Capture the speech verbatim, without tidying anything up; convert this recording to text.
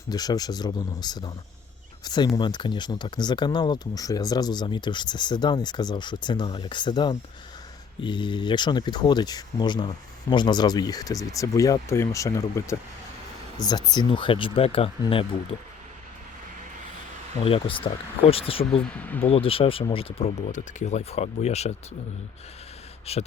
Дешевше зробленого седана. В цей момент, звісно, так не заканало, тому що я зразу замітив, що це седан, і сказав, що ціна як седан. І якщо не підходить, можна, можна зразу їхати звідси, бо я тої машини робити за ціну хетчбека не буду. Ну, якось так. Хочете, щоб було дешевше, можете пробувати такий лайфхак, бо я ще, е, ще.